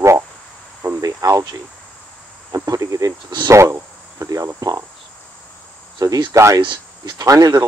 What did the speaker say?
Rock from the algae and putting it into the soil for the other plants. So these guys, these tiny little